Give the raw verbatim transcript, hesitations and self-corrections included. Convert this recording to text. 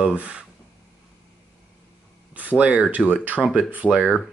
Of flare to it, trumpet flare.